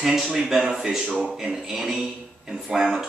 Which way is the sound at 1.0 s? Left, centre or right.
Right.